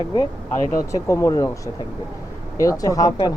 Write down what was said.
থাকবে, আর এটা হচ্ছে কোমরের অংশে থাকবে। এ হচ্ছে হাফ অ্যান্ড।